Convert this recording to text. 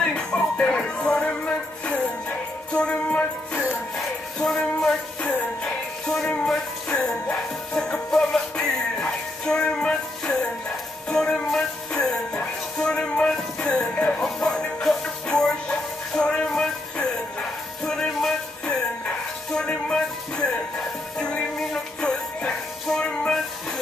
20 my 10, 20 my 10, 20 my 10, 20 my 10. Take about my ear. 20 my 10, 20 my 10, 20 my 10. I'm about to cut the Porsche. 20 my 10, 20 my 10, 20 my 10. You leave me no choice. 20 my 10.